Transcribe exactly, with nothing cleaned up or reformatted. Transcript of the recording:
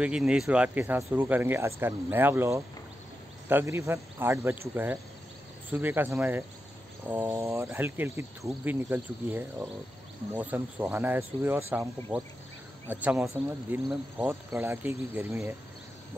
की नई शुरुआत के साथ शुरू करेंगे आज का नया ब्लॉग। तकरीबन आठ बज चुका है, सुबह का समय है और हल्की हल्की धूप भी निकल चुकी है और मौसम सुहाना है। सुबह और शाम को बहुत अच्छा मौसम है, दिन में बहुत कड़ाके की गर्मी है।